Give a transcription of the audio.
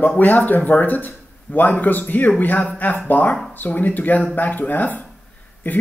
But we have to invert it. Why? Because here we have F bar, so we need to get it back to F. If